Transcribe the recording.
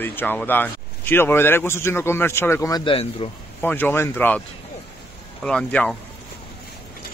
Diciamo, dai. Ciro, vuoi vedere questo centro commerciale com'è dentro? Poi non ci ho mai entrato. Allora andiamo.